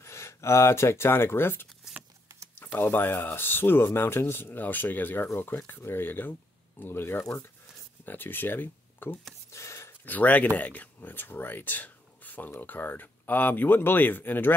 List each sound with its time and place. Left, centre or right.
0.0 s speech: left
9.5 s a sound: left
10.0 s speech: left